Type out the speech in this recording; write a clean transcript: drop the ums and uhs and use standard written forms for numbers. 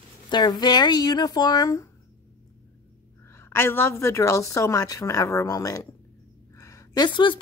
They're very uniform. I love the drills so much from Evermoment. This was